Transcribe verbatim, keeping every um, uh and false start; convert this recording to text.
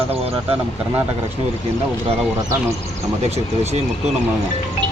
ಹೋರಾಟ ನಮ್ಮ ಕರ್ನಾಟಕ ರಕ್ಷಣಾ ವೇದಿಕೆಯಿಂದ ಉಗ್ರವಾದ ಹೋರಾಟ ನಮ್ಮ ನಮ್ಮ ಅಧ್ಯಕ್ಷರು ತಿಳಿಸಿ ಮತ್ತು ನಮ್ಮ.